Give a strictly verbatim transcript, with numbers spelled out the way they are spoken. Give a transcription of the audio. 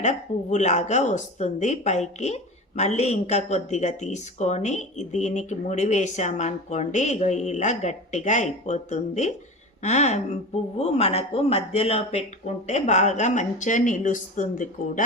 పువ్వులాగా వస్తుంది పైకి. మళ్ళీ ఇంకా కొద్దిగా తీసుకొని దీనికి ముడి వేసామనుకోండి, ఇగో ఇలా గట్టిగా అయిపోతుంది. పువ్వు మనకు మధ్యలో పెట్టుకుంటే బాగా మంచిగా నిలుస్తుంది కూడా.